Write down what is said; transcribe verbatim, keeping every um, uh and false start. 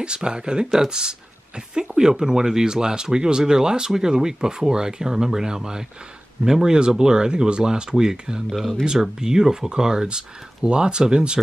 Nice pack. I think that's, I think we opened one of these last week. It was either last week or the week before. I can't remember now. My memory is a blur. I think it was last week. And uh, these are beautiful cards. Lots of inserts.